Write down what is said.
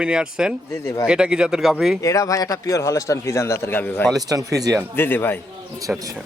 নিয়ে আসছেন। জি জি ভাই। এটা কি জাতের গাভী? এটা ভাই একটা পিওর হলস্টাইন ফ্রিজিয়ান জাতের গাভী ভাই। Holstein Friesian. জি জি ভাই। আচ্ছা আচ্ছা।